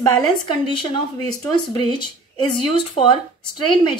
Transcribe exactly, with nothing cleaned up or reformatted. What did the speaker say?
Balance condition of Wheatstone's bridge is used for strain measurement.